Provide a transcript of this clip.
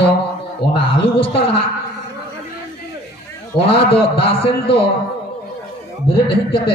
ᱚᱱᱟ ᱟᱞᱩ ᱵᱚᱥᱛᱟ ᱱᱟᱦᱟᱜ, ᱚᱱᱟ ᱫᱚ ᱫᱟᱜ ᱥᱮᱱ ᱫᱚ ᱵᱮᱨᱮᱫ ᱦᱮᱡ ᱠᱟᱛᱮ᱾